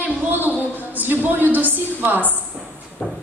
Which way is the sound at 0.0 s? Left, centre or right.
Right.